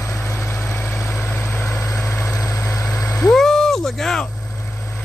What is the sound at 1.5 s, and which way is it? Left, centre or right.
Vehicle, left.